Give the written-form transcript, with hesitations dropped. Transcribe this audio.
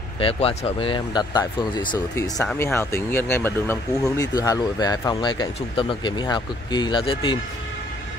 Ghé qua chợ bên em đặt tại phường Dị Sử, thị xã Mỹ Hào, tỉnh Hưng Yên, ngay mặt đường Nam cũ hướng đi từ Hà Nội về Hải Phòng, ngay cạnh trung tâm đăng kiểm Mỹ Hào, cực kỳ là dễ tìm.